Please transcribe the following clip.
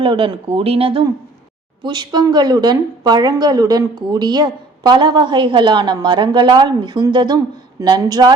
கூடினதும் புஷ்பங்களுடன் பழங்களுடன் கூடிய பல வகைகளான மரங்களால் மிகுந்ததும் நன்றாய்.